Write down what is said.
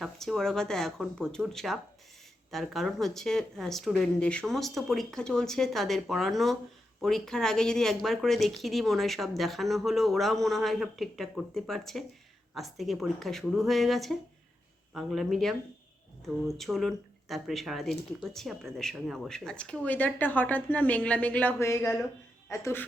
সবচেয়ে বড় কথা এখন প্রচুর চাপ, তার কারণ হচ্ছে স্টুডেন্টদের সমস্ত পরীক্ষা চলছে, তাদের পড়ানো। পরীক্ষার আগে যদি একবার করে দেখিয়ে দিই মনে হয় সব দেখানো হলো, ওরাও মনে হয় সব ঠিকঠাক করতে পারছে। আজ থেকে পরীক্ষা শুরু হয়ে গেছে বাংলা মিডিয়াম। তো চলুন তারপরে সারাদিন কী করছি আপনাদের সঙ্গে অবশ্যই। আজকে ওয়েদারটা হঠাৎ না মেঘলা মেঘলা হয়ে গেল, এত।